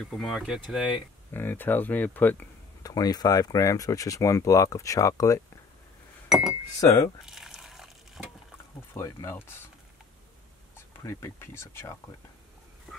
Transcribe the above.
Supermarket today, and it tells me to put 25 grams, which is one block of chocolate. So hopefully it melts. It's a pretty big piece of chocolate.